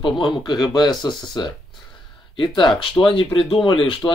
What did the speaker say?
По-моему, КГБ СССР. Итак, что они придумали, что